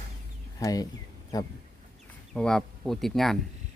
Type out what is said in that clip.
ให้ครับ เพราะว่าปู่ติดงาน